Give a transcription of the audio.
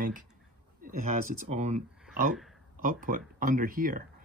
It has its own output under here.